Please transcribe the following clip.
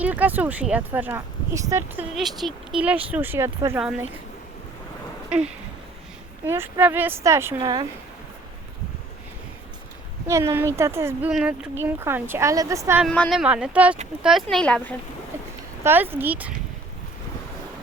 Kilka sushi otworzonych. I 140 ileś sushi otworzonych. Już prawie jesteśmy. Nie no, mój tata był na drugim koncie, ale dostałem many many. To jest najlepsze. To jest git.